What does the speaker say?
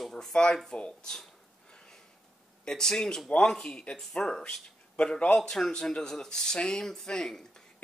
Over 5 volts. It seems wonky at first, but it all turns into the same thing.